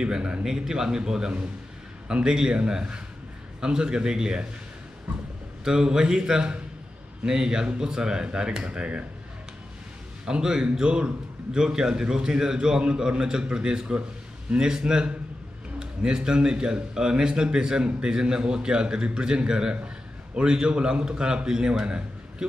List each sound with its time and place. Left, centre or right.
0.0 s a man's voice: right
0.4 s a man's voice: right
5.6 s a man's voice: right
10.4 s a man's voice: right